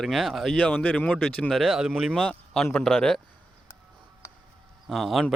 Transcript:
ஐயா வந்து ரிமோட் வச்சுருந்தாரு, அது மூலிமா ஆன் பண்ணுறாரு. ஆன்.